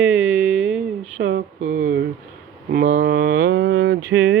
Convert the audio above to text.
সকল মাঝে।